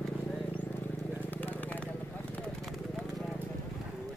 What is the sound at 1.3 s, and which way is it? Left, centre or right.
Vehicle, left.